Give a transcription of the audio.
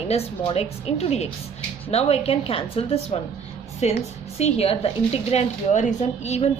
Minus mod x into dx. Now I can cancel this one. Since see here the integrand here is an even